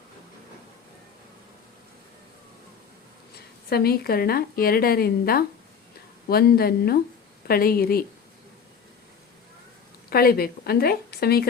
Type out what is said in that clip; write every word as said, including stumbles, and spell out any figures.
ಸಮೀಕರಣ ಎರಡರಿಂದ ಒಂದನ್ನು ಕಳೆಯಿರಿ. ಕಳಿಬೇಕು ಅಂದರೆ ಸಮೀಕರಣ.